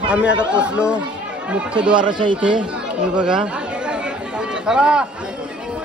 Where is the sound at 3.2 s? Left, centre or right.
Centre.